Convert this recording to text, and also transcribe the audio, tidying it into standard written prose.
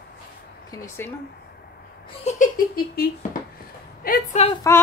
Can you see Mum? It's so fun.